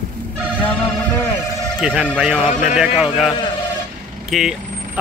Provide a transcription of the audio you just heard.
किसान भाइयों, आपने देखा होगा कि।